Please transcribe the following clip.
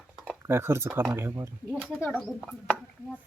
काय खर्च करणार ह्या बार. गॅस तेवढा बंद करून.